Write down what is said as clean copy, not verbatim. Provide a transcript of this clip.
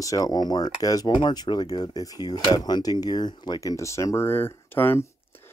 Sale at Walmart. Guys, Walmart's really good if you have hunting gear, like in December time.